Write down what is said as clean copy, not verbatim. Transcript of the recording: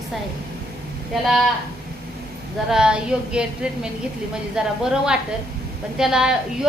आहे. त्याला जरा योग्य ट्रीटमेंट घेतली म्हणजे जरा बरं वाटेल, पण त्याला.